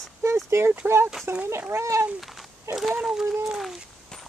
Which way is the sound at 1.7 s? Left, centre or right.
Right.